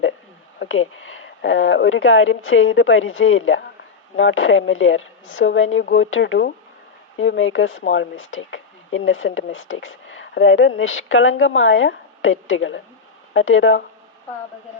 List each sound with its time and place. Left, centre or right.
0.6 s speech: left